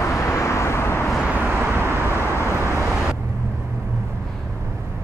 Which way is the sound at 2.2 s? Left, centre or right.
Left.